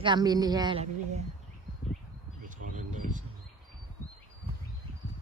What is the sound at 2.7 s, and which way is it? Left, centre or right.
Speech, right.